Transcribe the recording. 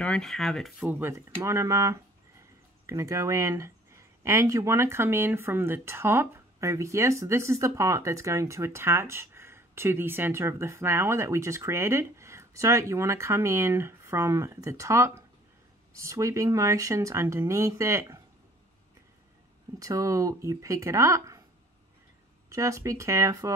Don't have it full with monomer. I'm going to go in, and you want to come in from the top over here. So this is the part that's going to attach to the center of the flower that we just created. So you want to come in from the top, sweeping motions underneath it until you pick it up. Just be careful.